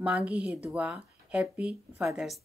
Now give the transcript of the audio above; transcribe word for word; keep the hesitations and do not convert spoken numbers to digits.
मांगी है दुआ। Happy Father's.